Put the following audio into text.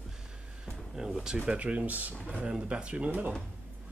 And we've got two bedrooms and the bathroom in the middle.